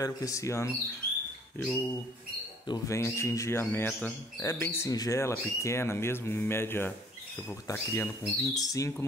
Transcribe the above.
Espero que esse ano eu venha atingir a meta. É bem singela, pequena mesmo, em média eu vou estar criando com 25.